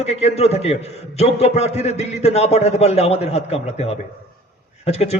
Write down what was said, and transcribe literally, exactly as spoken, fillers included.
কেন্দ্র থেকে যোগ্য প্রার্থীদের দিল্লিতে না পাঠাতে পারলে আমাদের হাত কামড়াতে হবে। আজকে।